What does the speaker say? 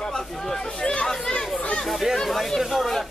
Verde, mai pe.